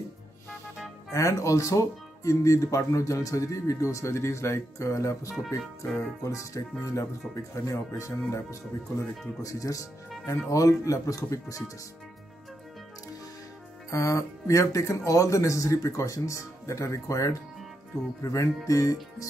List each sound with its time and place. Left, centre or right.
1.1 s speech: left
13.8 s speech: left